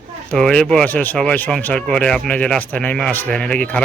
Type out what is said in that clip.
তো এই বয়সে সবাই সংসার করে, আপনি যে রাস্তায় নেমে আসলেন, এটা কি খারাপ?